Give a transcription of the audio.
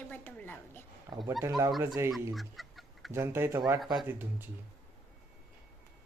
Button लावू द्या. अहो, बटन लावलं जाईल. जनता इथं वाट पाहते तुमची.